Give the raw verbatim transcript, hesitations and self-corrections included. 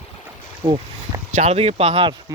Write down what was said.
ও, চারদিকে পাহাড়।